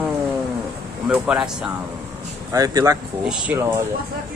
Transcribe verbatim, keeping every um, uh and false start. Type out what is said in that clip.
O meu coração. Ah, é pela cor. Estilosa.